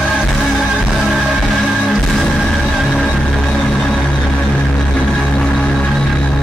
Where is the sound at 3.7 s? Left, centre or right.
Centre.